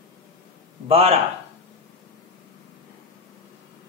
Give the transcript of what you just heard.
12।